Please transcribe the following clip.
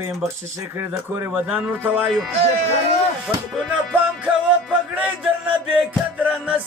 بخشش کړي، د کور ودان ورته وایو. پښتونه پام کوه، پګړۍ درنه بې قدره نه.